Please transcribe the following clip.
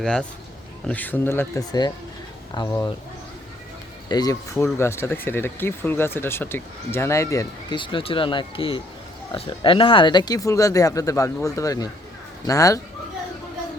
গাছ অনেক সুন্দর লাগতেছে। আবার এই যে ফুল গাছটা দেখছেন, এটা কি ফুল গাছ এটা সঠিক জানাই দেন, কৃষ্ণচূড়া না কি? আসলে নাহার, এটা কি ফুল গাছ দিয়ে আপনাদের ভাবি বলতে পারিনি। নাহার।